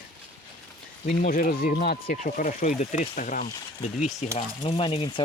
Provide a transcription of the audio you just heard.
Він може розігнатися, якщо хорошо, і до 300 грам, до 200 грам. Ну, в мене він це.